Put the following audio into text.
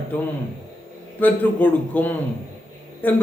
பெற்றுக் கொடுக்கும்.